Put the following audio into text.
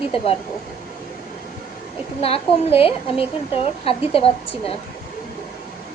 দিতে পারবো। একটু না কমলে আমি এখানটা হাত দিতে পারছি না।